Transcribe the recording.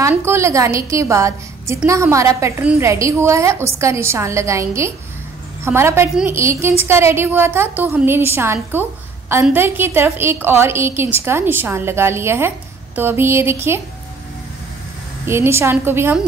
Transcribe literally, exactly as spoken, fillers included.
निशान को लगाने के बाद जितना हमारा पैटर्न रेडी हुआ है उसका निशान लगाएंगे। हमारा पैटर्न एक इंच का रेडी हुआ था तो हमने निशान को अंदर की तरफ एक और एक इंच का निशान लगा लिया है। तो अभी ये देखिए, ये निशान को भी हम।